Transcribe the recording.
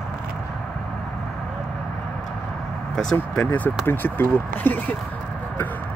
Parece un pene ese pinche tubo.